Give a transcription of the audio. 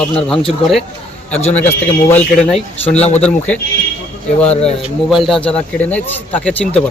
আপনার ভাঙচুর করে, একজনের কাছ থেকে মোবাইল কেড়ে নেয়, শুনলাম ওদের মুখে। এবার মোবাইলটা যারা কেড়ে নেয় তাকে চিনতে পারে।